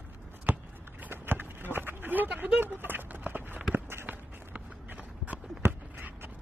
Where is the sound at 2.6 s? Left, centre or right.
Right.